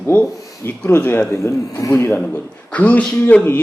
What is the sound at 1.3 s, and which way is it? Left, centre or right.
A man's voice, left.